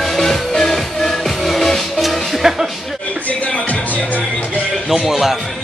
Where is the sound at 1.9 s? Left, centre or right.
Centre.